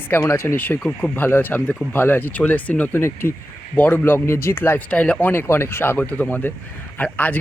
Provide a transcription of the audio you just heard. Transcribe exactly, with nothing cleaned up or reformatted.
কেমন আছো? নিশ্চয়ই খুব খুব ভালো আছে। আমি তো খুব ভালো আছি। চলে এসেছি নতুন একটি বড় ব্লগ নিয়ে। জিৎ লাইফস্টাইলে অনেক অনেক স্বাগত তোমাদের। আর আজ।